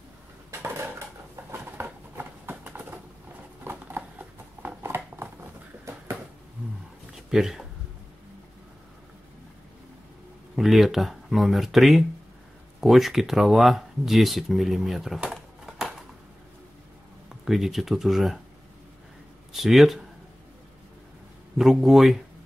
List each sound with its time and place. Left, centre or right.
0.5 s dishes: right
1.5 s a sound: right
2.5 s bird: centre
3.6 s a sound: right
7.2 s speech: centre
10.5 s speech: centre
15.1 s a sound: centre
17.5 s speech: centre
19.5 s speech: centre
21.5 s speech: centre